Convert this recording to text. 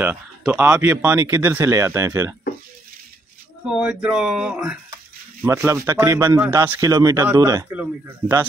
तो आप ये पानी किधर से ले आते हैं फिर? मतलब तकरीबन 10 किलोमीटर दूर है। 10।